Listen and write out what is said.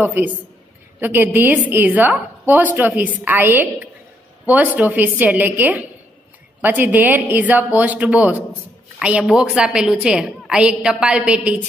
Office. તો કે this is a post office. આ એક પોસ્ટ ઓફિસ છે એટલે કે. પછી there is a post box. અહીંયા બોક્સ આપેલું છે. આ એક ટપાલ પેટી.